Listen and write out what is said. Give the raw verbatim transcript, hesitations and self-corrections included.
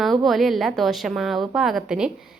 പോലെയല്ല, ദോശമാവ് പാകത്തിന്.